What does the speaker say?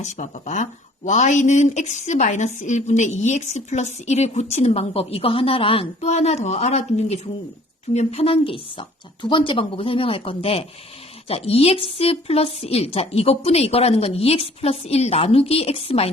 다시 봐봐봐. Y는 x-1분의 2x 플러스 1을 고치는 방법 이거 하나랑 또 하나 더 알아두는 게 두면 편한 게 있어. 자, 두 번째 방법을 설명할 건데, 자, 2x 플러스 1. 자, 이것분의 이거라는 건 2x 플러스 1 나누기 x.